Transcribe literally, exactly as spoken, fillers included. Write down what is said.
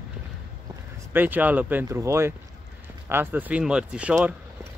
Specială pentru voi, astăzi fiind mărțișor.